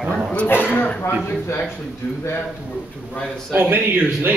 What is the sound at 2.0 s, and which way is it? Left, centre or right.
Speech, left.